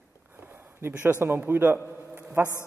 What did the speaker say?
Liebe Schwestern und Brüder, was